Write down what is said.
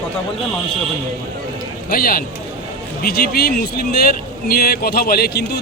কথা বলবে মানুষের উপর নির্ভর করে। ভাইজান, বিজেপি মুসলিমদের নিয়ে কথা বলে, কিন্তু।